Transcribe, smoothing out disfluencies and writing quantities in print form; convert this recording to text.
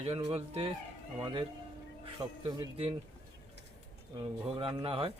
আয়োজন বলতে আমাদের সপ্তমীর দিন ভোগ রান্না হয়।